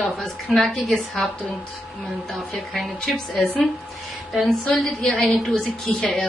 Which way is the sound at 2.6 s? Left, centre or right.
Centre.